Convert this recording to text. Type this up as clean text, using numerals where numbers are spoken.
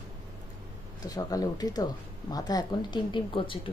তো সকালে উঠি তো মাথা এখনই টিম টিম করছে, একটু।